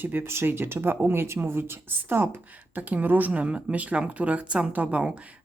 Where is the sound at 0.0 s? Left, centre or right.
Right.